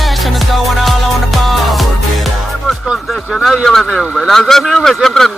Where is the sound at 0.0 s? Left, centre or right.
Centre.